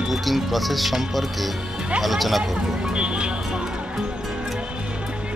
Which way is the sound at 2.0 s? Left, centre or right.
Centre.